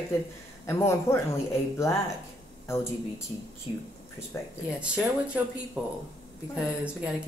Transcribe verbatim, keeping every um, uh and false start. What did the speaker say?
And more importantly, a black L G B T Q perspective. Yeah, share with your people, because we gotta